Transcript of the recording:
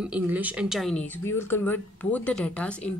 English and Chinese. We will convert both the data into